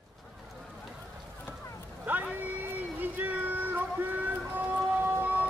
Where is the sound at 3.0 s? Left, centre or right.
Right.